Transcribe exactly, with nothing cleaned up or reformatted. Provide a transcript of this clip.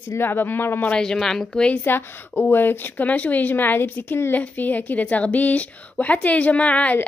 اللعبة مرة مرة يا جماعة مو كويسة. وكمان شوية يا جماعة لبسي كله فيها كذا تغبيش، وحتى يا جماعة.